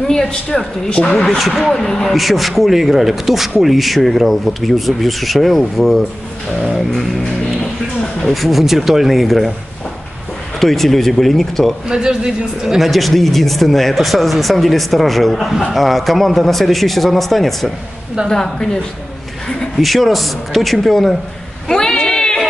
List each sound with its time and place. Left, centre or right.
0.1 s speech: centre
2.1 s speech: centre
10.6 s speech: centre
11.9 s a man's voice: centre
12.6 s speech: centre
19.8 s speech: centre
21.6 s a sound: centre